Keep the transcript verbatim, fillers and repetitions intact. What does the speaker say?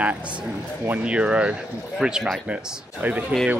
And one euro fridge magnets. Over here.